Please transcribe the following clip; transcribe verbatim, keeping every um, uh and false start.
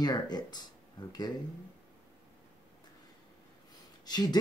It. Okay. She did.